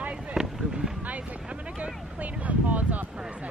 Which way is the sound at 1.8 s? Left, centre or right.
Right.